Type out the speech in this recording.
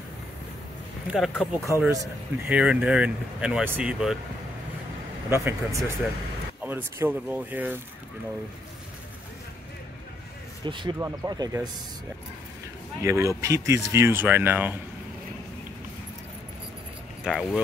I got a couple colors here and there in NYC, but nothing consistent. I'm gonna just kill the roll here, you know, just shoot around the park, I guess. Yeah, we'll peep these views right now. Got Will.